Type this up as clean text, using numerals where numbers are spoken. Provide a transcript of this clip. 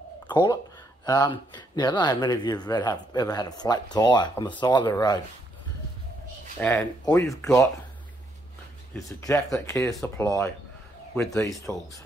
call it. Now, I don't know how many of you have ever had a flat tyre on the side of the road. And all you've got is a jack that Kia supply with these tools.